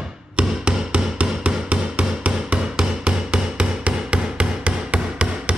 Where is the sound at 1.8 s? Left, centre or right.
Centre.